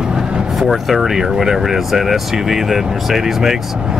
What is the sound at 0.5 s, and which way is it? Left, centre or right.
Speech, centre.